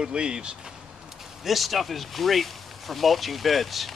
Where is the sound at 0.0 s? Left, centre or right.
Centre.